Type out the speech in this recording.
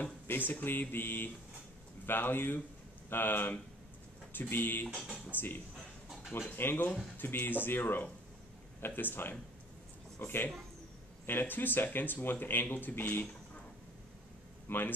Basically the value to be, let's see, we want the angle to be 0 at this time, okay? And at 2 seconds, we want the angle to be minus.